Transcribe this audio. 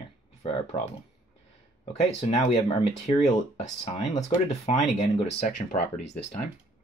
For our problem. Okay, so now we have our material assigned. Let's go to define again and go to section properties this time.